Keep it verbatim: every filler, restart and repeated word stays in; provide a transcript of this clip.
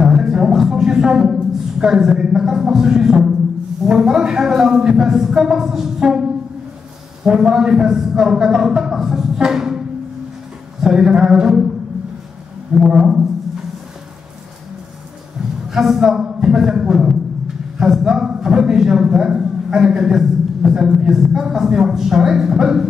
هذاك هو ما خصهمش يصوموا، السكر زائد النقرس ما خصوش يصوم، والمرأة الحاملة اللي فيها السكر ما خصهاش تصوم، والمرأة اللي فيها السكر وكترضع ما خصهاش تصوم. سالينا مع هادو اللي موراها. خاصنا ديما تنقولها، خاصنا قبل ما يجي رمضان، أنا كندير مثلا فيا السكر خاصني واحد الشهرين قبل.